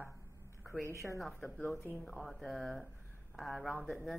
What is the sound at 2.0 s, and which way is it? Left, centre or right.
Speech, centre.